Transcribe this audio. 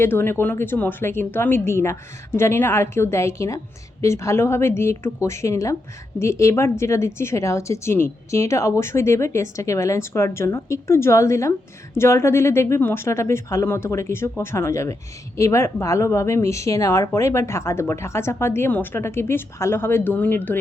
ধনে কোনো কিছু মশলাই কিন্তু আমি দিই না, জানি না আর কেউ দেয় কি না। বেশ ভালোভাবে দিয়ে একটু কষিয়ে নিলাম। দিয়ে এবার যেটা দিচ্ছি সেটা হচ্ছে চিনি। চিনিটা অবশ্যই দেবে টেস্টটাকে ব্যালেন্স করার জন্য। একটু জল দিলাম, জলটা দিলে দেখবে মশলাটা বেশ ভালো মতো করে কিছু কষানো যাবে। এবার ভালোভাবে মিশিয়ে নেওয়ার পরে এবার ঢাকা দেবো। ঢাকা চাপা দিয়ে মশলাটাকে বেশ ভালোভাবে 2 মিনিট ধরে।